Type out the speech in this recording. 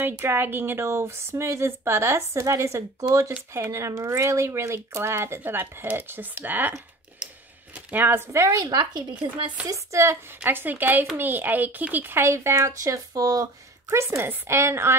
Dragging at all, smooth as butter. So that is a gorgeous pen, and I'm really, really glad that I purchased that. Now, I was very lucky because my sister actually gave me a kikki.K voucher for Christmas, and I